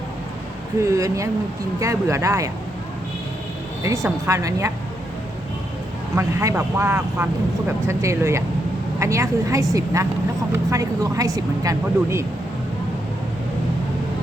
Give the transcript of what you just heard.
คืออันเนี้ยมันกินแก้เบื่อได้อะ และที่สำคัญอันเนี้ย มันให้แบบว่าความเข้มข้นแบบชัดเจนเลยอะ อันเนี้ยคือให้10นะแล้วความคุ้มค่านี่คือก็ให้10เหมือนกันเพราะดูนี่